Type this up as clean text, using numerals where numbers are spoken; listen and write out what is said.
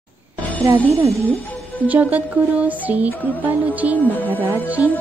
Radhe Radhe. Jagat Guru Shri Kripaluji Maharaj.